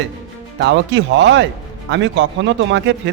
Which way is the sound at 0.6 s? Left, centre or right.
Right.